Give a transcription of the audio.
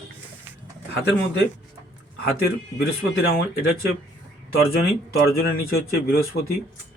হাতের মধ্যে হাতের বৃহস্পতির আঙুল, এটা হচ্ছে তর্জনী, তর্জনীর নিচে হচ্ছে বৃহস্পতি।